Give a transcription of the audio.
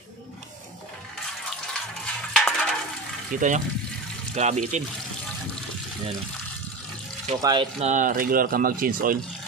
Kita nyo? Grabe itim. Ayan o. So kahit na regular ka mag change oil,